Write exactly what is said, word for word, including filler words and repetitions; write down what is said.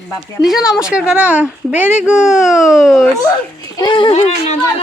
নিশো, নমস্কার করো। Very good.